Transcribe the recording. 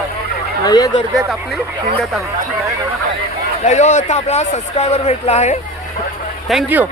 नाही, गर्दीत आपली हिंडत आहे. नाही हो, आता आपला सबस्क्रायबर भेटला आहे. Thank you.